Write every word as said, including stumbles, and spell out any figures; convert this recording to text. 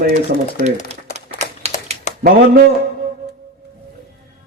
हे समजतंय. बाबांनो.